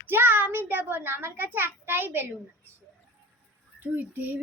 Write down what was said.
যা, আমি দেব না, আমার কাছে একটাই বেলুন আছে। তুই দেবি?